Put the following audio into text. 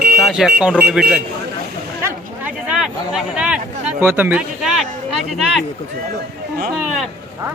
651 रुपये बीट झाली. कोथंबीर.